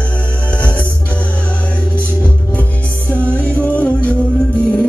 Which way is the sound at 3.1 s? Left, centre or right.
Left.